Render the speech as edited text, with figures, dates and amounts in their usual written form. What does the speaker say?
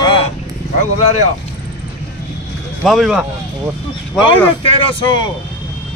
हाँ, घबरा रहे हो आप? वाह भाई वाह, वाह भाई वाह। 1300।